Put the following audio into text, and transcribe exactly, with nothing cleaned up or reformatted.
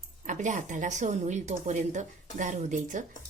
आपल्या हाताला सहन होईल तोपर्यंत गार होऊ द्यायचं.